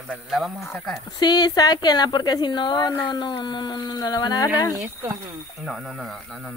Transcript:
La vamos a sacar. Sí, sáquenla porque si no, no la van a agarrar. Esto. No.